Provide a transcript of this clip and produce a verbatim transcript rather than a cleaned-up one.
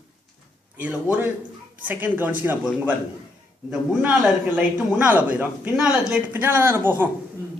இதில் ஒரு செகண்ட் கவனிச்சிங்கன்னா போதும். இங்கே பாருங்க, இந்த முன்னால் இருக்க லைட்டு முன்னால் போயிடும், பின்னால் இருக்க லைட்டு பின்னால் தானே போகும்.